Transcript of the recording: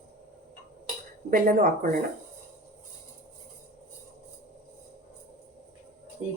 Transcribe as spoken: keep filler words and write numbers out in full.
ಬೆಲ್ಲನೂ ಹಾಕ್ಕೊಳ್ಳೋಣ. ಈ.